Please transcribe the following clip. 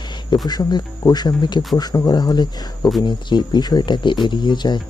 এ প্রসঙ্গে কৌশাম্বীকে প্রশ্ন করা হলে অভিনেত্রী বিষয়টাকে এড়িয়ে যায়।